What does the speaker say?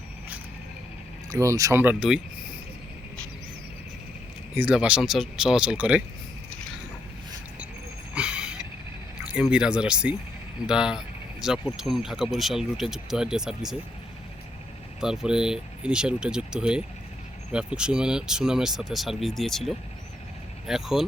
এবং সম্রাট 2 হিজলা ভাসানচর চলাচল করে। এমভি রাজারসি যা প্রথম ঢাকা বরিশাল রুটে যুক্ত হয় ডে সার্ভিসে, তারপরে ইলিশা রুটে যুক্ত হয়ে ব্যাপক সুনামের সাথে সার্ভিস দিয়েছিল। এখন।